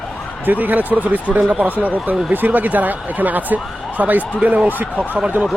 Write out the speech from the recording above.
যেহেতু এখানে ছোটো ছোটো স্টুডেন্টরা পড়াশোনা করতো এবং বেশিরভাগই যারা এখানে আছে সবাই স্টুডেন্ট এবং শিক্ষক, সবার জন্য।